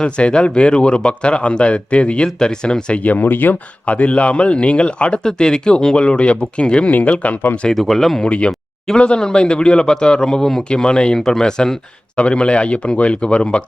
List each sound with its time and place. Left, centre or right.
0.0 s a man's voice: left
3.0 s speech: left
3.2 s speech: left
3.8 s a man's voice: left
7.7 s speech: centre
8.3 s a man's voice: left
12.1 s a man's voice: left